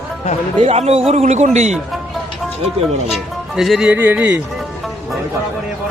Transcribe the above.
এই আপনার গরুগুলি কোনটি? এই যে এডি এডি এডি।